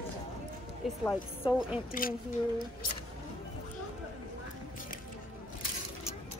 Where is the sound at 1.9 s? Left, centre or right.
Left.